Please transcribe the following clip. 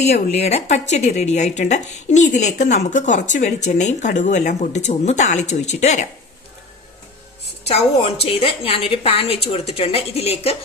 ചെറിയ ഉള്ളിയുടെ പച്ചടി റെഡി ആയിട്ടുണ്ട്. ഇനി ഇതിലേക്ക് നമുക്ക് കുറച്ച് വെളിച്ചെണ്ണയും കടുകും എല്ലാം പൊട്ടിച്ച് ഒന്ന് താളിച്ചൊഴിച്ചിട്ട് വരാം. സ്റ്റൗ ഓൺ ചെയ്ത് ഞാനൊരു പാൻ വെച്ച് കൊടുത്തിട്ടുണ്ട്. ഇതിലേക്ക്